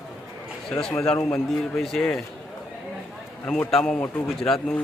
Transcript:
સરસ મજાનું મંદિર ભાઈ છે અને મોટામાં મોટું ગુજરાતનું.